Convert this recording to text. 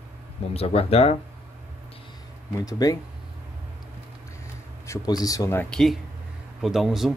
Vamos aguardar. Muito bem. Deixa eu posicionar aqui. Vou dar um zoom.